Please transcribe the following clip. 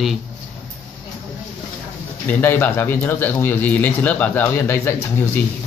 Gì. Đến đây bảo giáo viên trên lớp dạy không hiểu gì, lên trên lớp bảo giáo viên đây dạy chẳng hiểu gì.